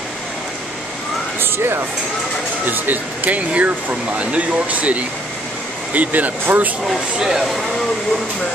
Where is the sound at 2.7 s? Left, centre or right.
Right.